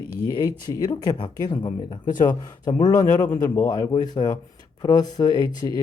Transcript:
2H 이렇게 바뀌는 겁니다. 그죠? 자, 물론 여러분들 뭐 알고 있어요? 플러스 H1.